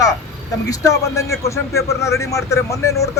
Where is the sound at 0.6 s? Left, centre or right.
Left.